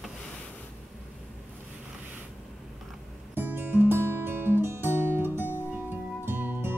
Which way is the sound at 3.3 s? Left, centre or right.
Right.